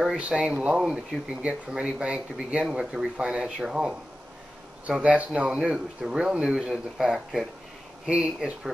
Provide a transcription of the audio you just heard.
Very same loan that you can get from any bank to begin with to refinance your home. So that's no news. The real news is the fact that he is